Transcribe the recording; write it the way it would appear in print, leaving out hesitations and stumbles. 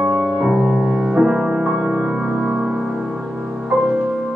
(no speech)